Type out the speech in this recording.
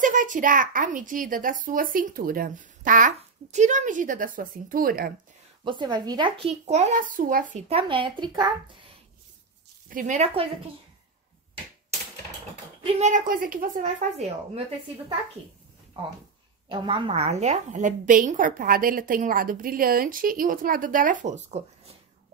Você vai tirar a medida da sua cintura, tá? Tirou a medida da sua cintura, você vai vir aqui com a sua fita métrica. Primeira coisa que você vai fazer, ó, o meu tecido tá aqui, ó. É uma malha, ela é bem encorpada, ela tem um lado brilhante e o outro lado dela é fosco.